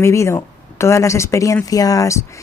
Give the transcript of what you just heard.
Vivido todas las experiencias.